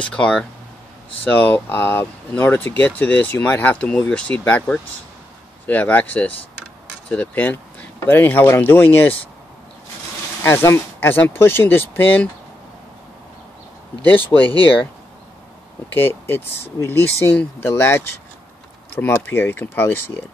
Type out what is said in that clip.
Car. So in order to get to this, you might have to move your seat backwards so you have access to the pin. But anyhow, what I'm doing is, as I'm pushing this pin this way here, okay, it's releasing the latch from up here. You can probably see it.